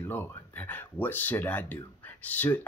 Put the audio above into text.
Lord, what should I do? Should